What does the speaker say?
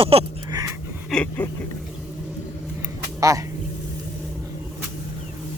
ไป